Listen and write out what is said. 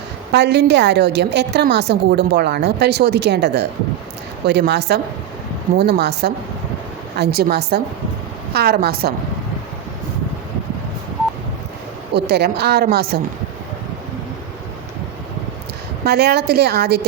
പല്ലിൻ്റെ ആരോഗ്യം എത്ര മാസം കൂടുമ്പോഴാണ് പരിശോധിക്കേണ്ടത്? 1 മാസം, 3 മാസം, 5 മാസം, 6 മാസം. ഉത്തരം 6 മാസം. മലയാളത്തിലെ ആദ്യത്തെ